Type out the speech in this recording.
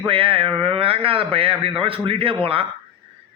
பையன், விளங்காத பையன் அப்படின்ற மாதிரி சொல்லிகிட்டே போகலாம்.